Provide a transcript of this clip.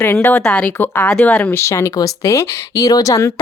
2వ తారీఖు ఆదివారం విషయానికి వస్తే ఈ రోజు అంతా